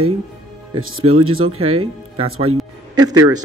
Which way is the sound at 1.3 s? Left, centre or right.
Right.